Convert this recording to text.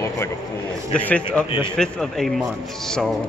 Look like a fool. The fifth of a month. So.